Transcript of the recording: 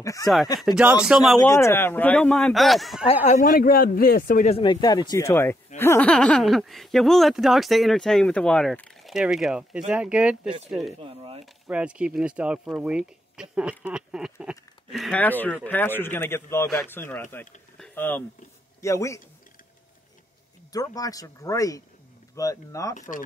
Sorry, the dog stole my water. Time, right? I don't mind, but I want to grab this so he doesn't make that a chew toy. Yeah, we'll let the dog stay entertained with the water. There we go. Is that good? That's really fun, right? Brad's keeping this dog for a week. Pastor's going to get the dog back sooner, I think. Yeah, dirt bikes are great, but not for